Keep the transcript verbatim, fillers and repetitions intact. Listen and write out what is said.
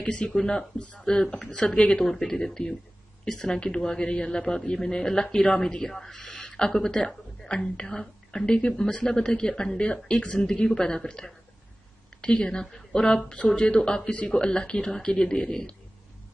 किसी को ना सदक़े के तौर पे दे देती हूँ। इस तरह की दुआ करें, अल्लाह पाक ये मैंने अल्लाह की राह में दिया। आपको पता है अंडा, अंडे के मसला पता है कि अंडे एक ज़िंदगी को पैदा करता है, ठीक है ना। और आप सोचे तो आप किसी को अल्लाह की राह के लिए दे रहे हैं।